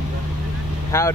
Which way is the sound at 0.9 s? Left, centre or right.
Centre.